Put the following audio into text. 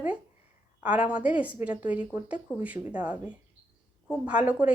আর আমাদের রেসিপিটা তৈরি করতে খুবই সুবিধা হবে। খুব ভালো করে।